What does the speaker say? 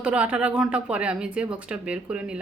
17-18 ঘন্টা পরে আমি যে বক্সটা বের করে নিলাম।